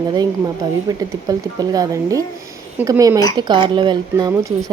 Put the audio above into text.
కదా. ఇంక మా పవి పెట్టే తిప్పలు తిప్పలు కాదండి. ఇంకా మేమైతే కారులో వెళ్తున్నాము. చూసారు.